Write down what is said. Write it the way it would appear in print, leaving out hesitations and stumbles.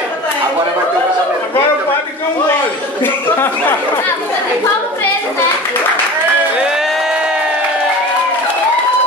Agora vai ter um casamento. Agora o padre quer um gole. Ah, vou fazer palma pra eles, né?